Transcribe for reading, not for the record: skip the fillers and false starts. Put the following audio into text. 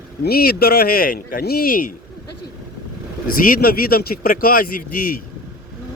Ні, дорогенька, ні. Кажіть. Згідно відомчих приказів дій.